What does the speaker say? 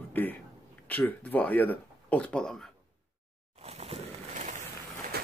I 3, 2, 1, odpalamy.